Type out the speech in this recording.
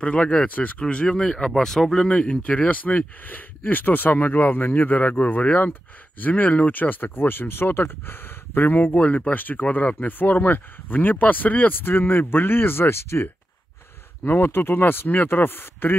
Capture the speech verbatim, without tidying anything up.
Предлагается эксклюзивный, обособленный, интересный и, что самое главное, недорогой вариант. Земельный участок восемь соток, прямоугольной, почти квадратной формы, в непосредственной близости. Ну вот тут у нас метров три.